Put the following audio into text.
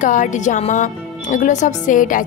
Skirt, জামা এগুলো সব সেট আছে।